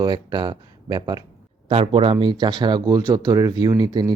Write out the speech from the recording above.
একটা ব্যাপার। তারপর আমি চাষাড়া গোল চত্বরের ভিউ নিতে।